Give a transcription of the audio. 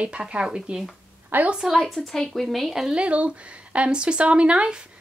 Pack out with you. I also like to take with me a little Swiss Army knife.